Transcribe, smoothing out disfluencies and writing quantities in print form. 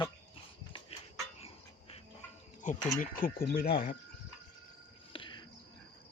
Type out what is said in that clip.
ควบคุมไม่ได้ครับ